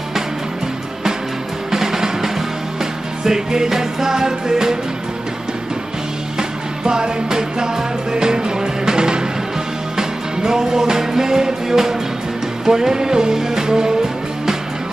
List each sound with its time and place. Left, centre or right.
1.7 s music: centre
6.3 s music: right